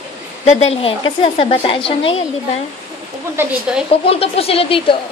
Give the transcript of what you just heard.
Dadalhin. Kasi nasa Bataan siya ngayon, di ba? Pupunta dito eh. Pupunta po sila dito.